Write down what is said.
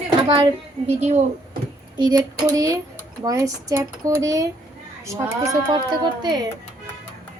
আবার video edit করি, voice check করি, সব কিছু করতে করতে।